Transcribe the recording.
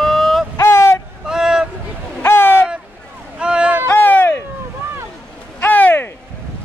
Hey! Hey! Hey! Hey!